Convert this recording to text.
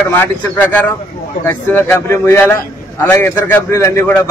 మాట ఇచ్చిన ప్రకారం ఖచ్చితంగా కంపెనీ మూయాలా. అలాగే ఇతర కంపెనీలు అన్ని కూడా.